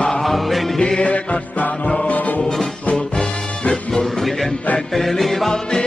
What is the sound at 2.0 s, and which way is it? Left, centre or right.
Music, left.